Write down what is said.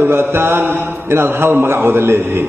Ogaataan inaad hal magac wada leedihiin.